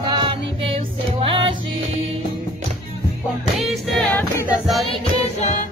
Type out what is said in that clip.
Nem ver o seu agir. Quão triste é a vida da igreja.